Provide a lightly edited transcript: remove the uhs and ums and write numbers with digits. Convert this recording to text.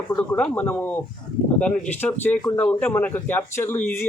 కూడా మనము దాన్ని డిస్టర్బ్ చేయకుండా ఉంటే మనకు క్యాప్చర్లు ఈజీ.